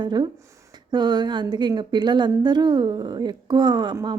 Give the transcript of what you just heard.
So అందుకే ఇంకా పిల్లలందరూ ఎక్కువ మా.